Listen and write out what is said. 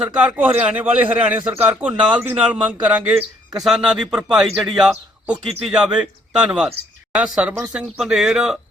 سرکار کو، ہریانے والے ہریانے سرکار کو نال دی نال منگ کراں گے، کساناں دی بھرپائی جیہڑی آ اوہ کیتی جاوے۔ دھنواد۔ میں سرون سنگھ پندھیر۔